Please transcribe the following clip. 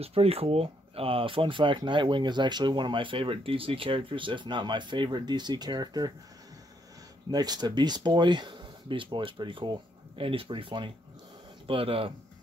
It's pretty cool. Fun fact, Nightwing is actually one of my favorite DC characters, if not my favorite DC character. Next to Beast Boy. Beast Boy is pretty cool, and he's pretty funny. But,